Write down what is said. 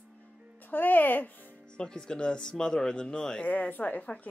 Cliff. It's like he's going to smother her in the night. Yeah, it's like a fucking.